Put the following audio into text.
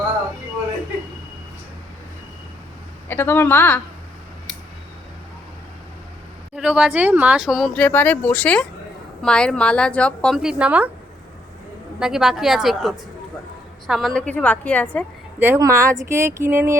এটা তোমার মা। 18 বাজে, মা সমুদ্রের পাড়ে বসে মায়ের মালা জপ কমপ্লিট না মা? নাকি বাকি আছে একটু? সামান্য কিছু বাকি আছে। যাই হোক, মা আজকে কিনে নিয়ে।